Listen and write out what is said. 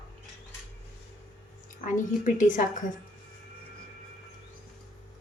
आणि ही पिठी साखर.